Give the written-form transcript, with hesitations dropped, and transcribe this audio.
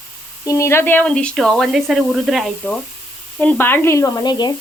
ಇನ್ನಿರೋದೇ ಒಂದಿಷ್ಟು, ಒಂದೇ ಸರಿ ಹುರಿದ್ರೆ ಆಯಿತು. ಏನು ಬಾಣಲಿ ಇಲ್ವಾ ಮನೆಗೆ?